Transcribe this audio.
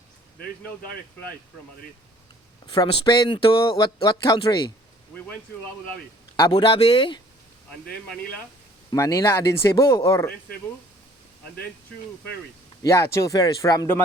There is no direct flight from Madrid. From Spain to what country? We went to Abu Dhabi, Abu Dhabi, and then Manila, Manila, and then Cebu or then Cebu, and then two ferries. Yeah, two ferries from.